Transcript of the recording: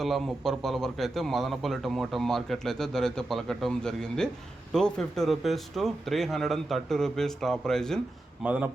30 రూపాయల వరకు అయితే మదనపల్లి టమోటా మార్కెట్లో అయితే ధర అయితే పలకటం జరిగింది. ₹250 to ₹330 top price in Madanapalle.